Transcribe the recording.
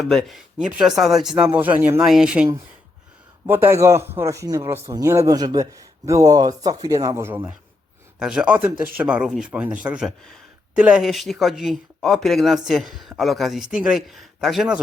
Żeby nie przesadzać z nawożeniem na jesień, bo tego rośliny po prostu nie lubią, żeby było co chwilę nawożone. Także o tym też trzeba również pamiętać. Także tyle, jeśli chodzi o pielęgnację alokazji Stingray. Także na